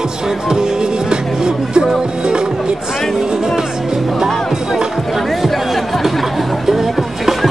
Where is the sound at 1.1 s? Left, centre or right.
Right.